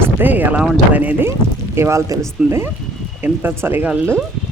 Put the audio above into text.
వస్తే ఎలా ఉంటుంది అనేది ఇవాళ తెలుస్తుంది. ఎంత చలిగాళ్ళు.